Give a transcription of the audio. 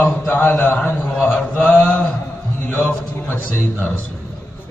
Ta'ala anhu wa ardah, he loved too much Sayyidina Rasulullah.